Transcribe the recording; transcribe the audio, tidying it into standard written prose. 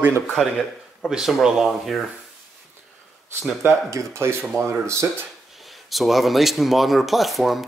End up cutting it probably somewhere along here. Snip that and give the place for monitor to sit. So we'll have a nice new monitor platform.